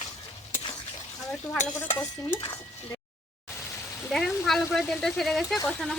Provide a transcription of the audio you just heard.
আবার একটু ভালো করে কষিয়ে নিই। দেখেন ভালো করে তেলটা ছেড়ে গেছে, কষানো।